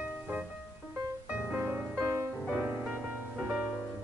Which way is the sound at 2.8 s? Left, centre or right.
Centre.